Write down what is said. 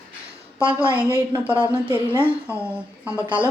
பார்க்கலாம் எங்கே இட்டுன்னு போகிறாருன்னு தெரியல. நம்ம.